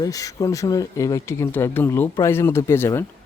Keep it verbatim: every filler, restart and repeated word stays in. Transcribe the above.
Fresh কন্ডিশনের এই বাইকটি কিন্তু একদম লো প্রাইসের মধ্যে পেয়ে যাবেন।